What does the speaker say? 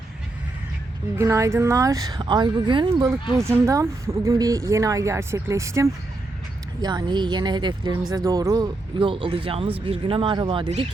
Günaydınlar. Ay bugün Balık burcunda. Bugün bir yeni ay gerçekleşti. Yani yeni hedeflerimize doğru yol alacağımız bir güne merhaba dedik.